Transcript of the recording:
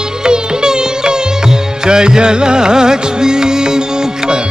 Jayalakshmi Mukha.